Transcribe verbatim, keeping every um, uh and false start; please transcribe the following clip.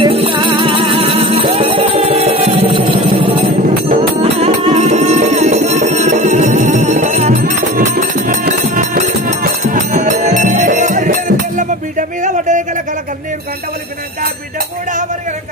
బిడ్డ మీద పడ్డది కల కల కన్నీరు కంట వలిపినాక బిడ్డ కూడా.